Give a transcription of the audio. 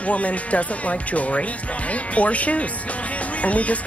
Woman doesn't like jewelry or shoes. And we just